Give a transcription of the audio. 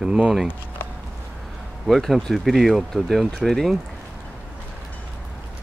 Good morning. Welcome to the video of the Daeun Trading.